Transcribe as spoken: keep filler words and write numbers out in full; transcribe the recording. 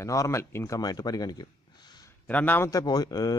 Normal income ആയിട്ട് പരിഗണിക്കും. രണ്ടാമത്തെ പോ.